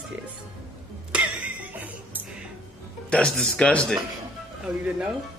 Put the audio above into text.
Yes. That's disgusting. Oh, you didn't know?